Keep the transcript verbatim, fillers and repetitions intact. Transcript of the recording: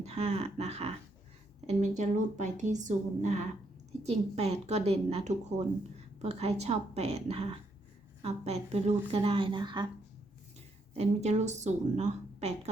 ห้านะคะ แอดมินจะรูดไปที่ศูนย์นะคะ ที่จริง แปด ก็เด่นนะทุกคนเพื่อใครชอบ แปด นะคะ เอา แปด ไปรูดก็ได้นะคะ แอดมินจะรูดศูนย์เนาะแปดก็